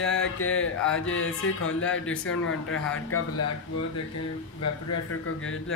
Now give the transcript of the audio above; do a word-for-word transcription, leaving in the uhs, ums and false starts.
है कि आज एसी खोला है डिसइन्वर्टर हार्ट का ब्लैक, वो देखें वेपरेटर को गेज।